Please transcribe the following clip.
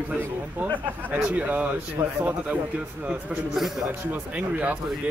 Playing handball, and she thought that I would give special treatment, and she was angry after the game.